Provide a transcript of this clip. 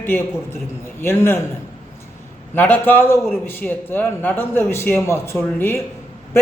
கொடுத்துருக்குங்க. என்னென்னு நடக்காத ஒரு விஷயத்தை நடந்த விஷயமா சொல்லி.